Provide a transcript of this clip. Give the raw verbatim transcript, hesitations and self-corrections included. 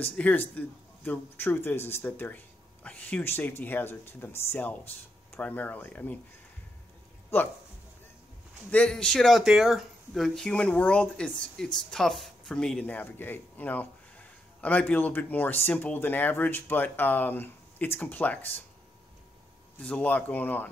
Here's the, the truth is, is that they're a huge safety hazard to themselves, primarily. I mean, look, the shit out there, the human world, it's, it's tough for me to navigate. You know, I might be a little bit more simple than average, but um, it's complex. There's a lot going on.